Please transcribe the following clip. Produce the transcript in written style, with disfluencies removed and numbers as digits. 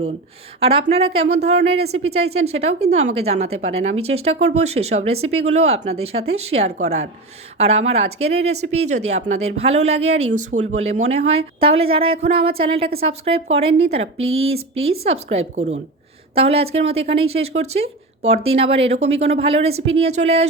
আর আপনারা কেমন ধরনের রেসিপি চাইছেন সেটাও কিন্তু আমাকে জানাতে পারেন, আমি চেষ্টা করব সেসব রেসিপিগুলো আপনাদের সাথে শেয়ার করার। আর আমার আজকের এই রেসিপি যদি আপনাদের ভালো লাগে আর ইউজফুল বলে মনে হয়, তাহলে যারা এখনও আমার চ্যানেলটাকে সাবস্ক্রাইব করেননি তারা please please subscribe করুন। তাহলে আজকের মতো এখানেই শেষ করছি। পরদিন আবার এরকমই কোনো ভালো রেসিপি নিয়ে চলে আসব।